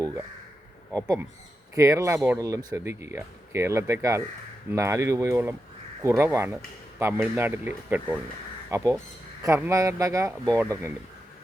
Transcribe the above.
പോവുക. ഒപ്പം കേരള ബോർഡറിലും ശ്രദ്ധിക്കുക. കേരളത്തെക്കാൾ 4 രൂപയോളം കുറവാണ് തമിഴ്നാട്ടിലെ പെട്രോളിന്. അപ്പോൾ കർണാടക ബോർഡറിനും.